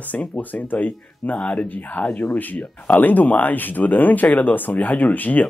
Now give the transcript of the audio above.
100% aí na área de radiologia. Além do mais, durante a graduação de radiologia,